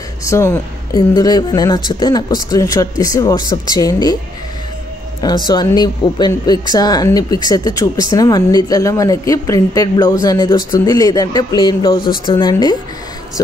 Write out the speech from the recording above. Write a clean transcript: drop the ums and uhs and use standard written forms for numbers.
So ఇందులో ఏమైనా నచ్చితే నాకు స్క్రీన్ షాట్ తీసి వాట్సాప్ చేయండి. సో అన్ని ఓపెన్ పిక్స్, అన్ని పిక్స్ అయితే చూపిస్తున్నాం. అన్నిట్లలో మనకి ప్రింటెడ్ బ్లౌజ్ అనేది వస్తుంది, లేదంటే ప్లెయిన్ బ్లౌజ్ వస్తుందండి. సో.